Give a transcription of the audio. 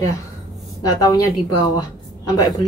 Nggak taunya di bawah. Sampai beli.